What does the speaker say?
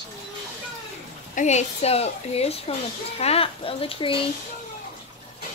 Okay, so here's from the top of the tree.